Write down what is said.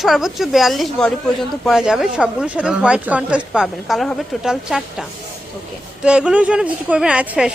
সর্বোচ্চ 42 বডি পর্যন্ত পরা যাবে। সবগুলোর সাথে হোয়াইট কন্ট্রাস্ট পাবেন। কালার হবে টোটাল 4টা। ওকে, তো এগুলোর জন্য ভিজিট করবেন আয়াত।